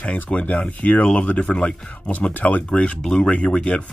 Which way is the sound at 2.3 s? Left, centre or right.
Left.